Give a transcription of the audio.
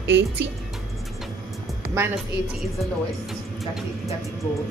80. Minus 80 is the lowest that it goes.